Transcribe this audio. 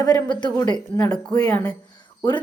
വരമ്പത്തുകൂടെ നടക്കുകയാണ്. ഒരു.